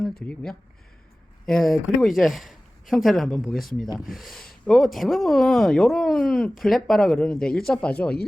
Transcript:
드리고요. 예, 그리고 이제 형태를 한번 보겠습니다. 대부분 요런 flat bar라 그러는데 일자바죠.